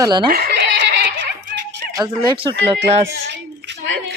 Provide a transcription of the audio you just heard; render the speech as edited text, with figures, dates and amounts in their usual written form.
झालं ना? आज लेट सुटलं क्लास.